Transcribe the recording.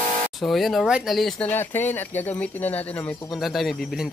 So, yun, alright, nalinis na natin at gagamitin na natin na may pupuntahan tayo, may bibilhin.